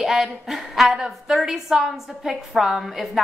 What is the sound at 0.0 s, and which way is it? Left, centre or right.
A woman's voice, centre.